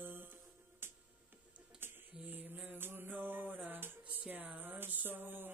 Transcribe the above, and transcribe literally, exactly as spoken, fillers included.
Himlen hun når der stjerner.